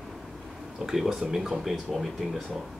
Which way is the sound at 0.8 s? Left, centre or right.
Centre.